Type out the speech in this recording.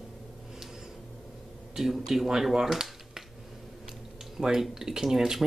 Do you want your water? Why, can you answer me?